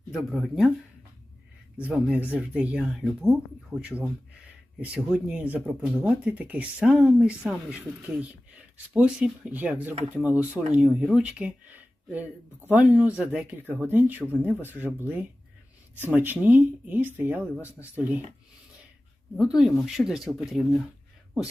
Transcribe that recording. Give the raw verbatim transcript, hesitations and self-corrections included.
Доброго дня! З вами, як завжди, я, Любов, і хочу вам сьогодні запропонувати такий самий-самий швидкий спосіб, як зробити малосольні огірочки буквально за декілька годин, щоб вони у вас вже були смачні і стояли у вас на столі. Готуємо. Що для цього потрібно? Ось.